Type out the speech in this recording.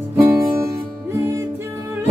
Let your